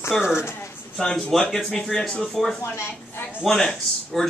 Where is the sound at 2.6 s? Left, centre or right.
Left.